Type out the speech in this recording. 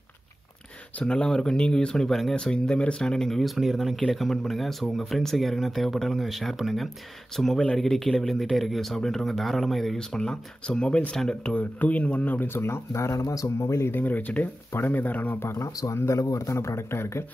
So நல்லாவும் இருக்கும். நீங்கள் யூஸ் பண்ணி பாருங்கள். ஸோ இந்த மாதிரி ஸ்டாண்டை நீங்கள் யூஸ் பண்ணியிருந்தாலும் கீழே கமெண்ட் பண்ணுங்கள். ஸோ உங்கள் ஃப்ரெண்ட்ஸுக்கு யாருக்குன்னா தேவைப்பட்டாலும் ஷேர் பண்ணுங்கள். ஸோ மொபைல் அடிக்கடி கீழே விழுந்துகிட்டே இருக்குது ஸோ அப்படின்றவங்க தாராளமாக இதை யூஸ் பண்ணலாம். So mobile stand 2 in 1 அப்படின்னு சொல்லலாம் தாராளமாக. ஸோ மொபைல் இதேமாதிரி வச்சுட்டு படமே தாராளமாக பார்க்கலாம். ஸோ அந்த அளவுக்கு ஒர்த்தான ப்ராடக்டாக இருக்குது.